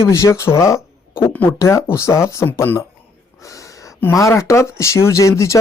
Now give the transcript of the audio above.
अभिषेक सोहळा खूप मोठ्या उत्साहात संपन्न. महाराष्ट्रात शिवजयंतीच्या.